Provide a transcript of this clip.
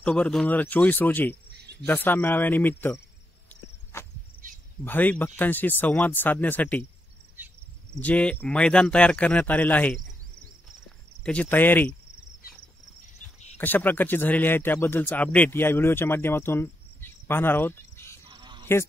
October 2024 रोजी दसरा मेळाव्यानिमित्त भाविक भक्तांशी संवाद साधण्यासाठी जे मैदान तयार करण्यात आलेलं आहे, त्याची तयारी कशा प्रकारची झालेली आहे, त्याबद्दलचं अपडेट या व्हिडिओच्या माध्यमातून पाहणार आहोत. हे.